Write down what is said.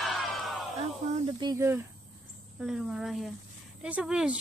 I found a bigger little one right here. There's a big.